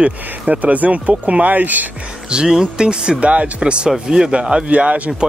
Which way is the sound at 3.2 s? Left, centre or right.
Right.